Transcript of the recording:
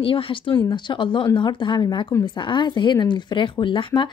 إيه وحشتوني. ان شاء الله النهارده هعمل معاكم مسقعه. زهقنا من الفراخ واللحمة.